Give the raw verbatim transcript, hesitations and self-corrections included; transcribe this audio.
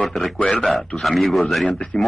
Te recuerda, tus amigos darían testimonio.